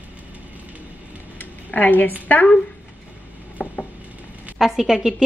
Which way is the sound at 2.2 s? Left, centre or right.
Left.